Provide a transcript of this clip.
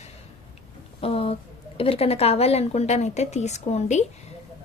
ఎవరికైనా కావాలనుకుంటానైతే తీసుకోండి.